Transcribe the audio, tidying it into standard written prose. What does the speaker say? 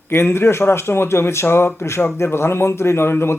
কেন্দ্রীয় স্বরাষ্ট্রমন্ত্রী অমিত শাহ কৃষকদের প্রধানমন্ত্রী নরেন্দ্র মোদী।